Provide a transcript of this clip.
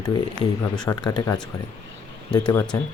এইভাবে শর্টকাটে কাজ করে, দেখতে পাচ্ছেন।